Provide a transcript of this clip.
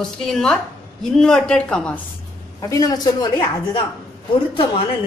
Question mark, inverted commas அப்படின்னு நம்ம சொல்லுவோம் இல்லையா, அதுதான் பொருத்தமான.